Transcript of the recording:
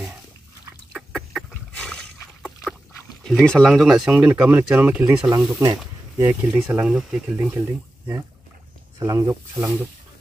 Kilding salangjok na·simangde nikama nikjanoma kilding salangjok ne. Ia kilding salangjok, ia kilding, kilding. Ia salangjok, salangjok.